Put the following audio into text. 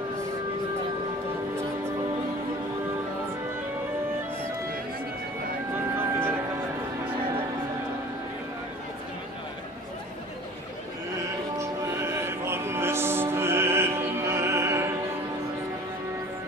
Leggeva le stelle.